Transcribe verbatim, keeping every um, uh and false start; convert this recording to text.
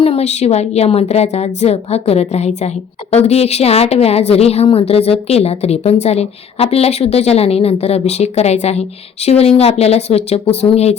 नमः शिवाय या मंत्राचा जप हा करत राहायचा आहे. अगदी एकशे आठ वेळा जरी हा मंत्र जप केला तरी पण चालेल. आपल्याला शुद्ध जलाने नंतर अभिषेक करायचा आहे. शिवलिंग आपल्याला स्वच्छ पुसून घ्यायचं.